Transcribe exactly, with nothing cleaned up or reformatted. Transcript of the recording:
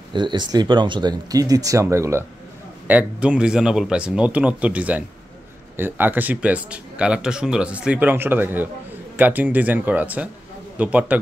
স্লিপের অংশ দেখেন কি দিচ্ছি আমরা, এগুলা একদম রিজনেবল প্রাইসে, নতুনত্ব ডিজাইন, আকাশি পেস্ট, কালারটা সুন্দর আছে। স্লিপের অংশটা দেখেন, কাটিং ডিজাইন করা আছে, দোপাট্টা।